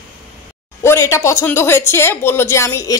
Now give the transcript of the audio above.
ওর এটা পছন্দ হয়েছে, বললো যে আমি।